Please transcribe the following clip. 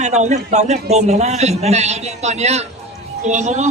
น้องอยากดมแล้วล่ะ แต่เอาจริงตอนเนี้ย ตัวเขาก็